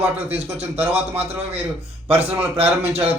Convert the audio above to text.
అందుబాటులోకి తీసుకొచ్చిన తర్వాత మాత్రమే మీరు పరిశ్రమలు ప్రారంభించాలి.